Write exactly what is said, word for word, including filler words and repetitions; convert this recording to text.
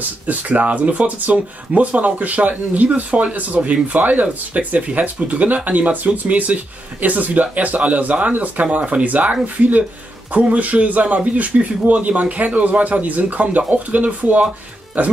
Ist klar. So eine Fortsetzung muss man auch gestalten. Liebevoll ist es auf jeden Fall. Da steckt sehr viel Herzblut drin. Animationsmäßig ist es wieder erste aller Sahne. Das kann man einfach nicht sagen. Viele komische, sag mal, Videospielfiguren, die man kennt oder so weiter, die sind, kommen da auch drinne vor. Das